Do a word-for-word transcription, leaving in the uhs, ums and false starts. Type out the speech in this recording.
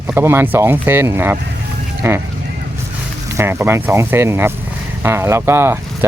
ก็ประมาณสองเซนนะครับ อ่า อ่าประมาณสองเซนนะครับ อ่าเราก็จะ